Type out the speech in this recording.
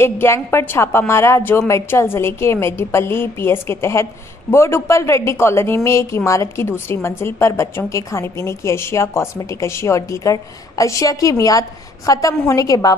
एक गैंग पर छापा मारा जो मेडचल जिले के मेडिपल्ली PS के तहत बोडुप्पल रेड्डी कॉलोनी में एक इमारत की दूसरी मंजिल पर बच्चों के खाने पीने की अशिया, कॉस्मेटिक अशिया और दीगर अशिया की मियाद खत्म होने के